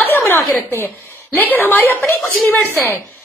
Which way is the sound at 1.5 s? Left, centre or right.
Left.